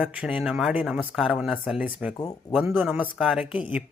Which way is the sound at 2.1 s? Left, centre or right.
Centre.